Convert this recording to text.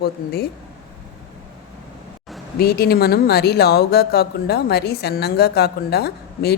పోతుంది. వీటిని మనం మరీ లావుగా కాకుండా మరీ సన్నంగా కాకుండా.